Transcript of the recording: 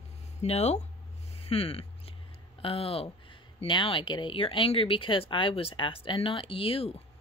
No? Oh, now I get it. You're angry because I was asked and not you.